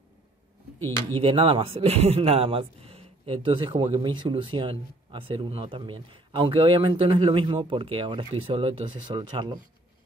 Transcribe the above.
Y de nada más, nada más. Entonces como que me hizo ilusión hacer uno también. Aunque obviamente no es lo mismo porque ahora estoy solo, entonces solo charlo.